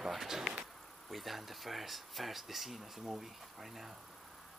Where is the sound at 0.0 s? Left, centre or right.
Centre.